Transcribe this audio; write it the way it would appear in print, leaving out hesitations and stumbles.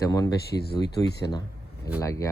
তেমন বেশি জুইত অইছে না, এর লাগিয়া।